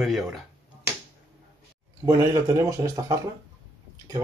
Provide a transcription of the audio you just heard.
Media hora. Bueno, ahí la tenemos en esta jarra, que